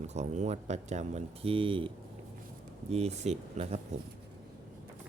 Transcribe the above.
ของงวดประจำวันที่ 20 นะครับผม